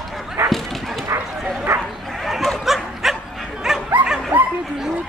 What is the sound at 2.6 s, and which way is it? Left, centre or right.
Dog, centre.